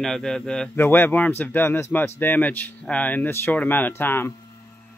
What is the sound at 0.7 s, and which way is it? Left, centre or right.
Speech, left.